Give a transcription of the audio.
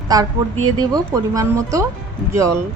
তারপর দিয়ে দেব পরিমাণ মতো জল।